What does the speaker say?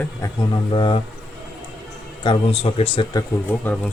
এখন আমরা carbon socket সেটটা খুলবো। কার্বন।